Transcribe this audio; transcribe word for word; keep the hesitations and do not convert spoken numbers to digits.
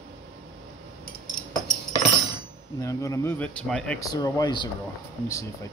And then I'm gonna move it to my X zero Y zero. Let me see if I